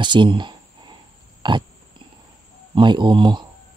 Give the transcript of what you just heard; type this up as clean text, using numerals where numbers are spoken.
Asin at may umo.